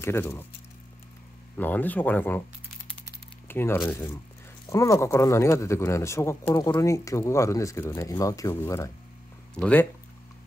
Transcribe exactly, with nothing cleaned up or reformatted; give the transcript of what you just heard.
けれども。何でしょうかね、この、気になるんですよ。この中から何が出てくるの？小学校の頃に記憶があるんですけどね、今は記憶がないので。